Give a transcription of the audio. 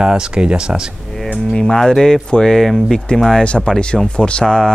Que ellas hacen. Mi madre fue víctima de desaparición forzada.